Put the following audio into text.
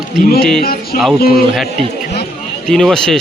তিনটে আউট করলো, hat trick. 3 over শেষ।